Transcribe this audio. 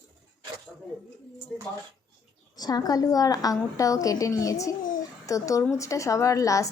শাঁকালু আর আঙুরটাও কেটে নিয়েছি। তো তরমুজটা সবার লাস্ট।